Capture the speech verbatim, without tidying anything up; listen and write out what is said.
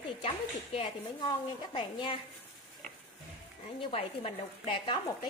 Thì chấm với thịt gà thì mới ngon nha các bạn nha. Đấy, như vậy thì mình đã có một cái.